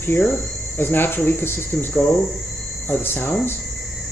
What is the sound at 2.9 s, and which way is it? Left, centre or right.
Speech, left.